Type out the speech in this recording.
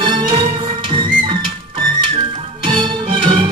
(no speech)